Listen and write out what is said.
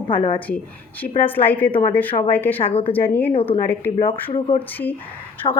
ভালো আছি। শিপ্রাস লাইফে তোমাদের সবাইকে স্বাগত জানিয়ে নতুন আরেকটি ব্লগ শুরু করছি। সকাল।